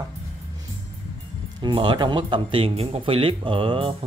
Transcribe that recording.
Nhưng mà ở trong mức tầm tiền những con Philips ở phân.